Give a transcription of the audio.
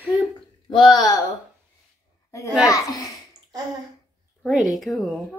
Whoa. Look at that. Pretty cool.